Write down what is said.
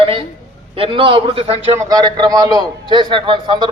ఎన్నో అభివృద్ధి సంక్షేమ కార్యక్రమాలు చేసినటువంటి సందర్భం.